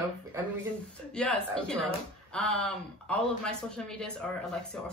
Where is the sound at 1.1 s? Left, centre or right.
Centre.